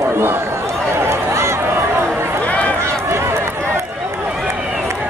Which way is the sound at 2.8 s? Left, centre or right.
Right.